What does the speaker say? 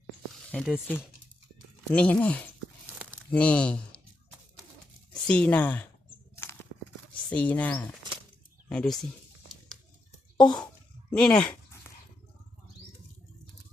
ไหนดูสิ นี่แน่ นี่ ซีนา ซีนา ไหนดูสิ โอ้ นี่แน่